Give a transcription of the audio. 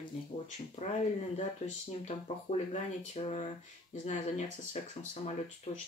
Очень правильный, да, то есть с ним там похулиганить, не знаю, заняться сексом в самолете точно.